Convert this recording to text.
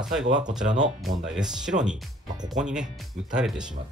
最後はこちらの問題です。白に、ここにね、打たれてしまっ